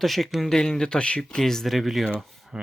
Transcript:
Şeklinde elinde taşıyıp gezdirebiliyor.